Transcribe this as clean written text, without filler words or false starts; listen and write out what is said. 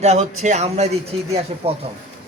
এটা হচ্ছে আমরা দিচ্ছি ইতিহাসে প্রথম।